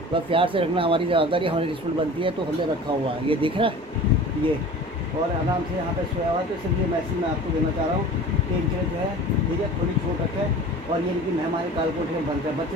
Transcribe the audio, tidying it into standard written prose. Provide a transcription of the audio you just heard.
वह प्यार से रखना हमारी जवाबदारी, हमारी रिस्पॉन्स बनती है, तो हमने रखा हुआ है। ये दिख रहा है ये, और आराम से यहाँ पे सोया हुआ है। तो सिर्फ ये मैसेज मैं आपको देना चाह रहा हूँ कि इनके जो है, ठीक है, खुली छोट रखें। और ये इनकी मेहमानी कालकोठरी में बंद है। बच्चे।